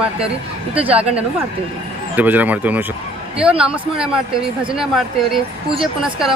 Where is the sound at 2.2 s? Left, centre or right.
Centre.